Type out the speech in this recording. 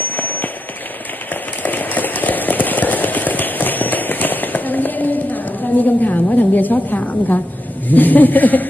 ถังเบียร์มีถามค่ะมีคำถามว่าถังเบียร์ชอบถามค่ะ